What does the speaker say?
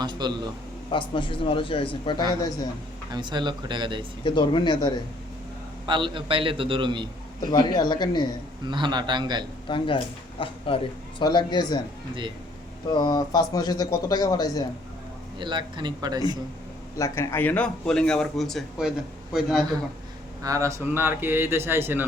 মাস পড়লো। 5 মাস হয়েছে মালয়েশিয়া আইছেন, কয় টাকা দিয়েছেন? আমি 6 লক্ষ টাকা দিয়েছি। কে ধরবেন না তারে? পাইলে তো দরমি। তোর বাড়ির এলাকার নিয়ে? না না, টাঙ্গাইল। টাঙ্গাইল। আরে 6 লাখ দিয়েছেন? জি। তো 5 মাস হয়েছে কত টাকা পাঠাইছেন? এই লাখ খানিক পাঠাইছি। লাখ খানিক। আইও না, পোলিং আবার খুলছে, কই দেন কই দেন আইতো। আর আসুন না, আর কি এই দেশে আইসে না।